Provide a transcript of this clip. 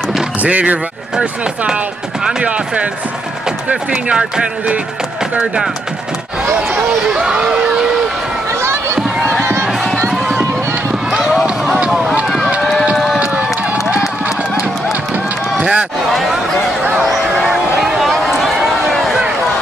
Xavier. Personal foul on the offense, 15-yard penalty, third down. Pass.